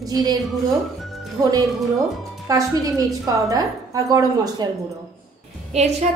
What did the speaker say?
জিরের গুঁড়ো, ধনের গুঁড়ো, কাশ্মীরি মির্চ পাউডার আর গরম মশলার গুঁড়ো। এর সাথে।